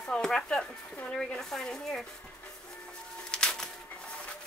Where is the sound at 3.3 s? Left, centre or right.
Centre.